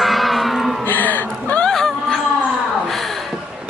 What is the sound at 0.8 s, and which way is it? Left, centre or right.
Chuckle, left.